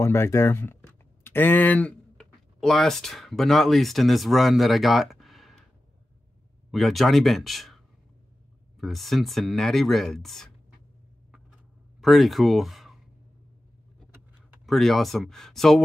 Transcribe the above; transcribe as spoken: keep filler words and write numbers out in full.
One back there. And last but not least in this run that I got, we got Johnny Bench for the Cincinnati Reds. Pretty cool. Pretty awesome. So.